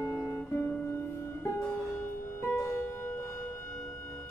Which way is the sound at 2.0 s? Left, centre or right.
Left.